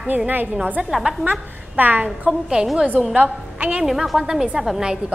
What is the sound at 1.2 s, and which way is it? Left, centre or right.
Speech, right.